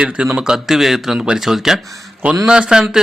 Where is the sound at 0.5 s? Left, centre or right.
Centre.